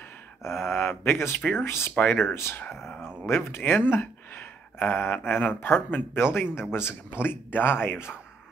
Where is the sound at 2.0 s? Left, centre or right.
Left.